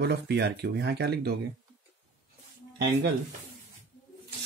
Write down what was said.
Of PRQ। यहाँ क्या लिख दोगे, एंगल।